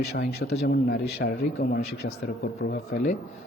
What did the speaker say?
সহিংসতা যেমন নারীর শারীরিক ও মানসিক স্বাস্থ্যের উপর প্রভাব ফেলে।